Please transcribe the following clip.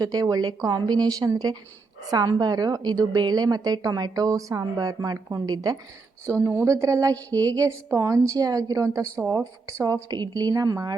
ಜೊತೆ ಒಳ್ಳೆ ಕಾಂಬಿನೇಷನ್ ಅಂದರೆ ಸಾಂಬಾರು. ಇದು ಬೇಳೆ ಮತ್ತು ಟೊಮೆಟೊ ಸಾಂಬಾರು ಮಾಡ್ಕೊಂಡಿದ್ದೆ. ಸೊ ನೋಡಿದ್ರಲ್ಲ ಹೇಗೆ ಸ್ಪಾಂಜಿ ಆಗಿರೋಂಥ ಸಾಫ್ಟ್ ಸಾಫ್ಟ್ ಇಡ್ಲಿನ.